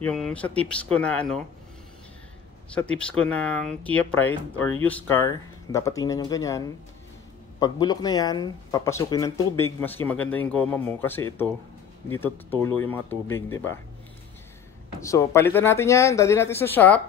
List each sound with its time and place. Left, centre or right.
0.0 s speech: centre
2.7 s speech: centre
15.0 s speech: centre